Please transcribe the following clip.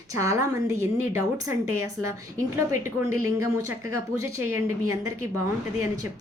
చాలామంది ఎన్ని డౌట్స్ అంటే అసలు ఇంట్లో పెట్టుకోండి లింగము, చక్కగా పూజ చేయండి, మీ అందరికీ బాగుంటుంది అని.